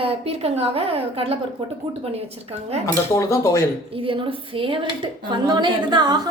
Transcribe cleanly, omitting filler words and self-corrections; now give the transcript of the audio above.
பீர்க்கங்காவை கடலைப்பருப்பு போட்டு கூட்டு பண்ணி வச்சிருக்காங்க. அந்த தோல் தான் துவையல். இது என்னோட ஃபேவரட். வந்தோடனே இதுதான். ஆஹா.